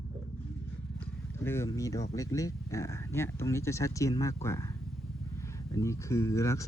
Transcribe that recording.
เริ่มมีดอกเล็กๆเนี่ยตรงนี้จะชัดเจนมากกว่า อันนี้คือลักษ